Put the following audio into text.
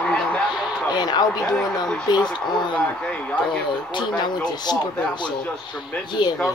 And I'll be doing them based on the team that went to Super Bowl. So yeah, man.